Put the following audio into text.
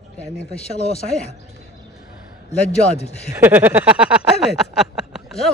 يعني فالشغله هو صحيحه، لا تجادل أبد.